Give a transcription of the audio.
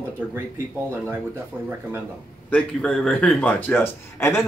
But they're great people, and I would definitely recommend them. Thank you very, very much. Yes. And then